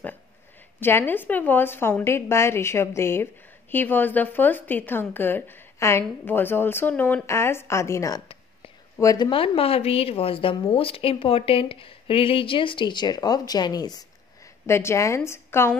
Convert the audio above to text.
Jainism was founded by Rishabhdev. He was the first Tirthankar and was also known as Adinath. Vardhaman Mahavir was the most important religious teacher of Jainis. The Jains count